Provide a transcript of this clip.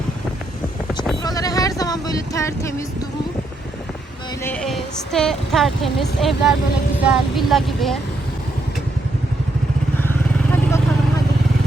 Çünkü buraları her zaman böyle tertemiz, duru. Böyle site tertemiz, evler böyle güzel, villa gibi. Hadi bakalım hadi.